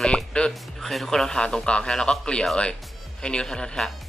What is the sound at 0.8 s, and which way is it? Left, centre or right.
A man's voice, centre.